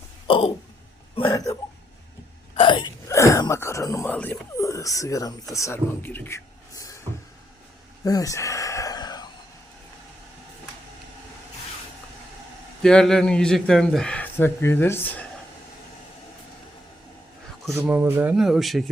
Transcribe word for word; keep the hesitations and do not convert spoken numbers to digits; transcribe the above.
Oh, nerede bu? Ay, makaronumu alayım. Sigaramı da sarmam gerekiyor. Evet. Diğerlerinin yiyeceklerini de takviye ederiz. Kuru mamalarını o şekilde.